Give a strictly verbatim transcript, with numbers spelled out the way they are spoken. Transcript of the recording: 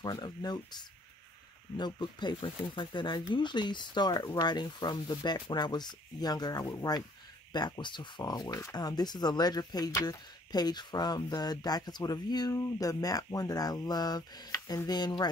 Front of notes, notebook paper, and things like that. I usually start writing from the back. When I was younger, I would write backwards to forward. Um, this is a ledger page, page from the Die Cuts with a View, the map one that I love. And then right